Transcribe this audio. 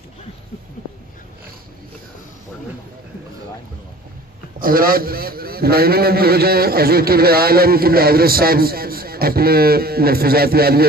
हज़रात लाइनों में भी हो जाए। हज़ूर क़िबला आलम क़िबला हज़रत साहब अपने मलफ़ूज़ात आलिया।